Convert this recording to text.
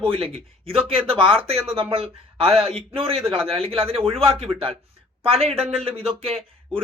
പോയില്ലെങ്കിൽ, ഇതൊക്കെ എന്ത് വാർത്തയെന്ന് നമ്മൾ ഇഗ്നോർ ചെയ്ത് കളഞ്ഞാൽ, അല്ലെങ്കിൽ അതിനെ ഒഴിവാക്കി വിട്ടാൽ പലയിടങ്ങളിലും ഇതൊക്കെ ഒരു